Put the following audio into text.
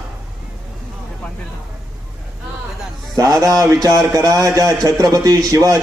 साधा विचार करा, ज्या छत्रपती शिवाजी.